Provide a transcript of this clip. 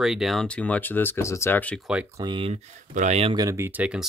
Spray down too much of this because it's actually quite clean, but I am going to be taking